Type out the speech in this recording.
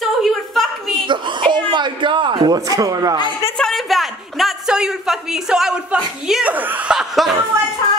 So he would fuck me. Oh my God. What's going on? That sounded bad. Not so you would fuck me, so I would fuck you. You know what, Tom?